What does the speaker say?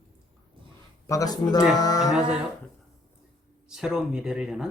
반갑습니다. 네, 안녕하세요. 새로운 미래를 여는